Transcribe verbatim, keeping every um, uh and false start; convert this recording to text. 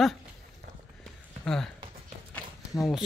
Mana. Mana.